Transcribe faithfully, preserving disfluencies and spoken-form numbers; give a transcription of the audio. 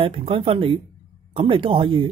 平均分你咁你都可以。